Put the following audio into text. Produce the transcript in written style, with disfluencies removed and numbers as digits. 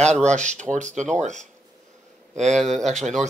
Mad rush towards the north. And actually north.